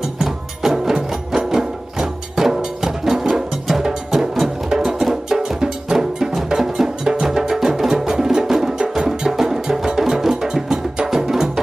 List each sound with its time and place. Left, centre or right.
0.2 s music: centre